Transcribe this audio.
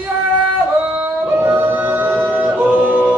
Yellow.